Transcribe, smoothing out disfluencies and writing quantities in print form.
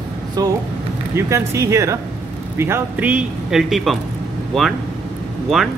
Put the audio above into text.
So you can see here we have three LT pump, 1, 1.